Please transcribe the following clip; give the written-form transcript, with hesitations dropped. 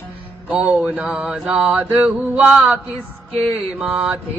कौन आजाद हुआ किसके माथे।